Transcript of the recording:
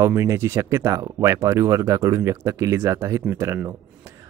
मिळण्याची शक्यता व्यापारी वर्गाकडून व्यक्त केली जात आहेत मित्रांनो.